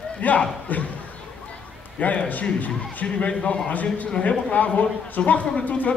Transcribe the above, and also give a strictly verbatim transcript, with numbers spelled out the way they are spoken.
Ja. Ja, ja, jury, jury. Jury weet het allemaal. Angelique zit er helemaal klaar voor. Ze wacht op de toeter.